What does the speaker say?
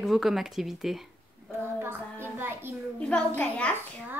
Vous comme activité? Il va au kayak.